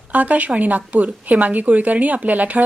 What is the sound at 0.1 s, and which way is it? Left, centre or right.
A woman's voice, right.